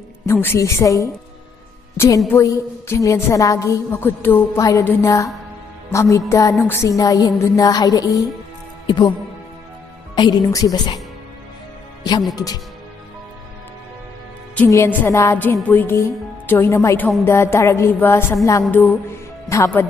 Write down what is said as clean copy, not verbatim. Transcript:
ꯅꯨꯡꯁꯤ ꯏꯁꯩ꯫ ꯖꯦꯟꯄꯨꯏ ꯆꯤꯡꯂꯦꯟ ꯁꯅꯥꯒꯤ ꯃꯈꯨꯠꯇꯨ ꯄꯥꯏꯔꯗꯨꯅ ꯃꯃꯤꯠꯇ ꯅꯨꯡꯁꯤꯅ ꯌꯦꯡꯗꯨꯅ ꯍꯥꯏꯔꯛꯏ, "ꯏꯕꯨꯡ, ꯑꯩꯗꯤ ꯅꯨꯡꯁꯤꯕꯁꯦ ꯌꯥꯝꯅ ꯀꯤꯖꯩ꯫" ꯆꯤꯡꯂꯦꯟ ꯁꯅꯥ ꯖꯦꯟꯄꯨꯏꯒꯤ ꯆꯣꯏꯅ ꯃꯥꯏꯊꯣꯡꯗ ꯇꯥꯔꯛꯂꯤꯕ ꯁꯝꯂꯥꯡꯗꯨ ꯅꯥꯞꯄ꯫